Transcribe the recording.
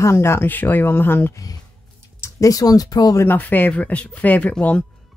Hand out and show you on my hand. This one's probably my favourite one.